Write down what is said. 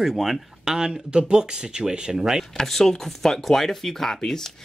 Everyone on the book situation, right? I've sold quite a few copies.